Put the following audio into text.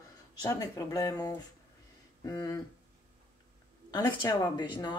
Żadnych problemów. Ale chciałabyś, no.